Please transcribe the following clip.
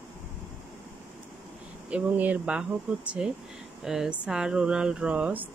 এবং এর বাহক হচ্ছে স্যার রোনাল্ড রস।